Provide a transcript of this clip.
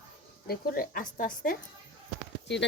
দেখুন আস্তে আস্তে চিনিটা।